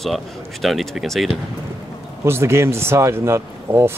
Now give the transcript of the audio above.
That we don't need to be conceding. Was the game decided in that awful